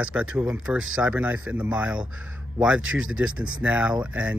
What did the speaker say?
Ask about two of them. First, Cyberknife in the mile. Why choose the distance now, and